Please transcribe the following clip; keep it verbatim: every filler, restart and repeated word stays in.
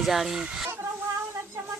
जा रहे हैं।